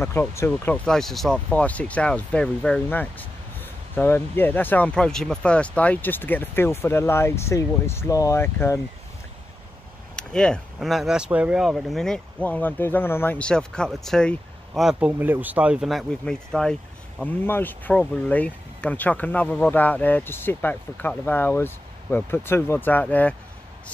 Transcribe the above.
O'clock, 2 o'clock today, so it's like 5-6 hours, very, very max. So yeah, that's how I'm approaching my first day, just to get the feel for the lake, see what it's like. Yeah, and that's where we are at the minute. What I'm going to do is I'm going to make myself a cup of tea. I have brought my little stove and that with me today. I'm most probably going to chuck another rod out there, just sit back for a couple of hours. Well, put two rods out there,